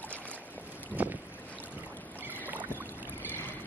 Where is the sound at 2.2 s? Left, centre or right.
Right.